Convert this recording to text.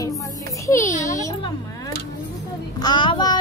ఆవాలు.